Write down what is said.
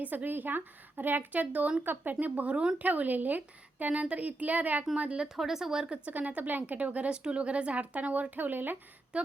सगळी ह्या रॅकच्या दोन कप्प्यातनी भरून ठेवलेले आहेत. त्यानंतर इथल्या रॅकमधलं थोडंसं वर कच्चं करण्याचं ब्लँकेट वगैरे, स्टूल वगैरे झाडताना वर ठेवलेलं आहे. तो.